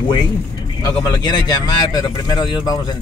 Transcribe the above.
Güey. O como lo quieras llamar, pero primero Dios vamos a